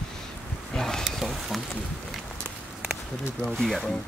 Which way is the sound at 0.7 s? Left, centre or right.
Centre.